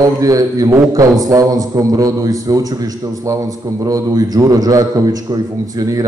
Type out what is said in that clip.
Ovdje i luka u Slavonskom Brodu i sveučilište u Slavonskom Brodu i Đuro Đaković koji funkcionira.